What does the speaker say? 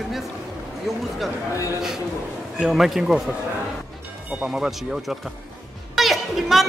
Eu muzica. Eu making of. Opa, mă văd și eu, ciotca.